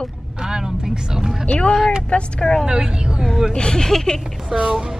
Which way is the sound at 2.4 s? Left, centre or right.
Centre.